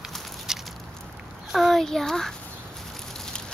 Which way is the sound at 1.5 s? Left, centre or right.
Centre.